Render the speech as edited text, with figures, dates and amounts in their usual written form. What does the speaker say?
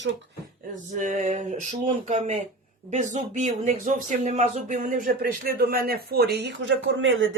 З шлунками, без зубів, в них зовсім нема зубів, вони вже прийшли до мене хворі, їх вже кормили.